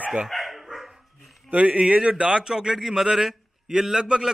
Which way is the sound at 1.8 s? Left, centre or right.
Centre.